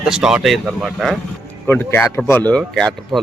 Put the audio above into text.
Start అయింది అనమాట. కొన్ని క్యాటర్ బాల్.